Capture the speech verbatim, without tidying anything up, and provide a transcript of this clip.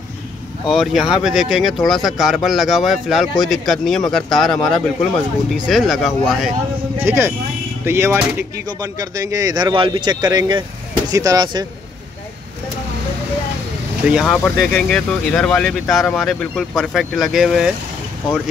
और यहाँ पे देखेंगे थोड़ा सा कार्बन लगा हुआ है, फ़िलहाल कोई दिक्कत नहीं है, मगर तार हमारा बिल्कुल मजबूती से लगा हुआ है, ठीक है। तो ये वाली डिक्की को बंद कर देंगे, इधर वाल भी चेक करेंगे इसी तरह से। तो यहाँ पर देखेंगे तो इधर वाले भी तार हमारे बिल्कुल परफेक्ट लगे हुए हैं और।